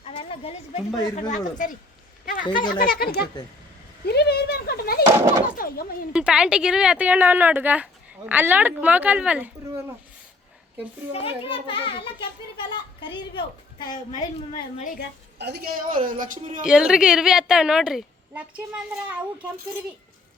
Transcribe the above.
ಅವೆಲ್ಲ ಗಲೀಜು. ತುಂಬಾ ಇರುವೆಗಳು. ಸರಿ, ನಾವು ಆ ಕಡೆ ಆ ಕಡೆ ಆ ಕಡೆ ಇರಿವೆ ಇರಿವೆ ಅನ್ಕೊಂಡು ಮನೆ. ಪ್ಯಾಂಟಿಗೆ ಇರುವೆ ಹತ್ಕೊಂಡವ್ ನೋಡ್ಗ. ಅಲ್ಲಿ ನೋಡ್ ಮೊಳಕಾಲ್ ಬಲ್ಲಿ. ಅಲ್ಲ, ಕೆಂಪಿರ್ಬಲ್ಲ, ಕರಿ ಇರ್ಬೇವು ಮಳೆ ಮಳೆಗ. ಅದಕ್ಕೆ ಯಾವ ಲಕ್ಷ್ಮಿ? ಎಲ್ರಿಗೂ ಇರ್ವಿ ಹತ್ತಾವ ನೋಡ್ರಿ. ಲಕ್ಷ್ಮಿ ಅಂದ್ರ ಅವು ಕೆಂಪಿರ್ವಿ.